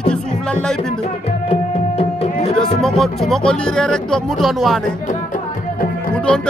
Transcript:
Ci suuf lan lay bind? Lii de su ma ko liiree rek mu doon waane mu doon.